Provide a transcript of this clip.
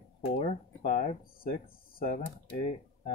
4, 5, 6, 7, 8,